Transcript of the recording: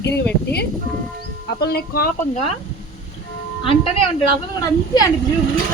దగ్గరికి పెట్టి అసలు కోపంగా అంటనే ఉంటాడు. అసలు కూడా అంతే అండి.